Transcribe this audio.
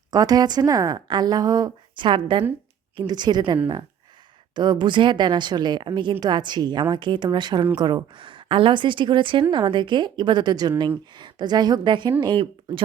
কথায় আছে না, আল্লাহ ছাড় দেন কিন্তু ছেড়ে দেন না। তো বুঝাইয়া দেন আসলে আমি কিন্তু আছি, আমাকে তোমরা স্মরণ করো। আল্লাহ সৃষ্টি করেছেন আমাদেরকে ইবাদতের জন্যই। তো যাই হোক, দেখেন এই।